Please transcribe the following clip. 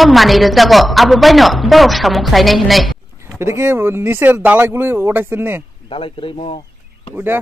Manwi rwjago, abo baino borok samung khlainai hwnwi. এটা কি নিচের ডালাইগুলি উঠাইছেন নি? Dalai kwrwi mo. ওইটা?